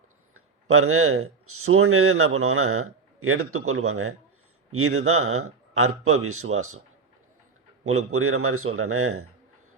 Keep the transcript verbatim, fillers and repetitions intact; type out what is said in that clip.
பாருங்க, சூழ்நிலை என்ன பண்ணுவாங்கன்னா எடுத்துக்கொள்வாங்க. இதுதான் அற்ப விசுவாசம். உங்களுக்கு புரிகிற மாதிரி சொல்கிறேனே.